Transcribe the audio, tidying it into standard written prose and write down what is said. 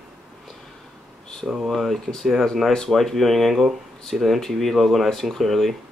So you can see it has a nice wide viewing angle. You can see the MTV logo nice and clearly.